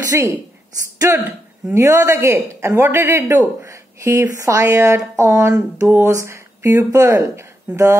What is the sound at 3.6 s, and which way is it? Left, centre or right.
A woman's voice, right.